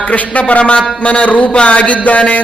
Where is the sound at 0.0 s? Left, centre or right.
Left.